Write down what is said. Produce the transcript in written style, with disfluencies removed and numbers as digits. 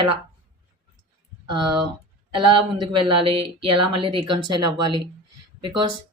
ఎలా ముందుకు వెళ్ళాలి? ఎలా మళ్ళీ రీకన్సైల్ అవ్వాలి? Because